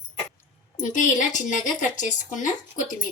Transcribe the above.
ఇంకా ఇలా చిన్నగా కట్ చేసుకున్న కొత్తిమీర.